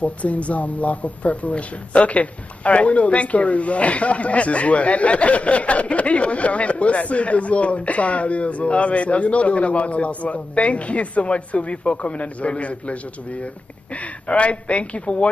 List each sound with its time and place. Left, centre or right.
0.0 s speech: left